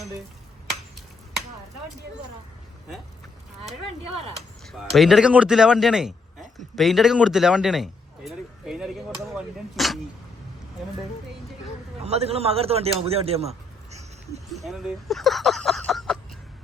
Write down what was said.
Paint അടിക്കാൻ കൊടുത്തില്ല വണ്ടിയാണേ. Paint അടിക്കാൻ കൊടുത്തില്ല വണ്ടിയാണേ. അമ്മ, നിങ്ങൾ മകർത്ത വണ്ടിയമ്മ, പുതിയ വണ്ടിയമ്മ. എങ്ങനെയുണ്ട്?